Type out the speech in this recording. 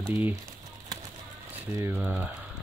Be to